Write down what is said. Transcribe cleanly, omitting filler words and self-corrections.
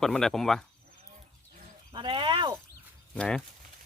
คนมันได้ผมวะ มาแล้ว ไหน